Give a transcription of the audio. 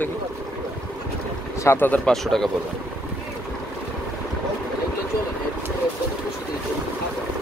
7500 টাকা পড়বে।